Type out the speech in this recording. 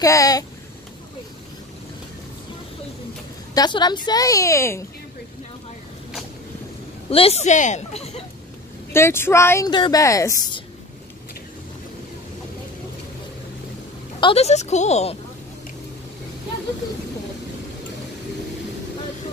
Okay. That's what I'm saying. Listen. They're trying their best. Oh, this is cool. Yeah, this is cool.